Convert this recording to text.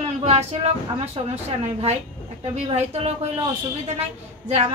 বয়সী লোক আমার সমস্যা নাই ভাই, একটা বিবাহিত লোক হইলে অসুবিধা নাই যে আমার।